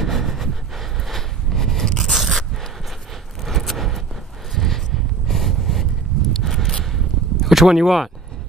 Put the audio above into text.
Which one you want?